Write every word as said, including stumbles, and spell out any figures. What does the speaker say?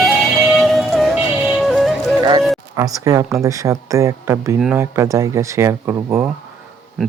আজকে আপনাদের সাথে একটা ভিন্ন একটা জায়গা শেয়ার করব।